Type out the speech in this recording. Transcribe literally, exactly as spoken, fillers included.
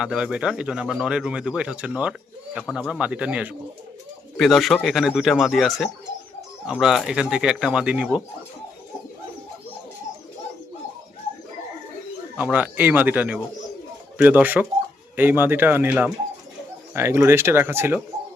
দেওয়া বেটার, এই জন্য আমরা নরের রুমে দেবো। এটা হচ্ছে নর। এখন আমরা মাদিটা নিয়ে আসবো। প্রিয় দর্শক, এখানে দুইটা মাদি আছে, আমরা এখান থেকে একটা মাদি নিব। আমরা এই মাদিটা নেব। প্রিয় দর্শক, এই মাদিটা নিলাম। এগুলো রেস্টে রাখা ছিল।